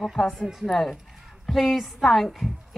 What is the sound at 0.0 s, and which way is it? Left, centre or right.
A woman's voice, centre.